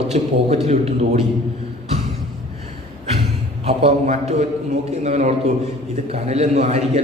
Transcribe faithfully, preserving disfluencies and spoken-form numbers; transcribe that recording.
കുറച്ച് പോക്കറ്റിൽ ഇട്ടുകൊണ്ട് ഓടി. അപ്പം മറ്റു നോക്കി നിന്നവൻ ഓർത്തു, ഇത് കനലൊന്നും ആയിരിക്കാൻ.